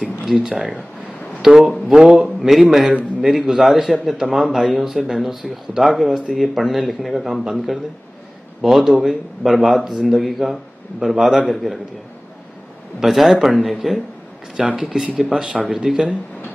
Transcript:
जीत जाएगा। तो वो मेरी गुजारिश है अपने तमाम भाइयों से, बहनों से कि खुदा के वास्ते ये पढ़ने लिखने का काम बंद कर दें। बहुत हो गई बर्बाद, ज़िंदगी का बर्बादा करके रख दिया। बजाय पढ़ने के जाके किसी के पास शागिर्दी करें।